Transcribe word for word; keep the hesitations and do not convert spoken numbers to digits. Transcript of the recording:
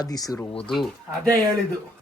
ಸಾಧಿಸಿರುವುದು. ಅದೇ ಹೇಳಿದ್ದು.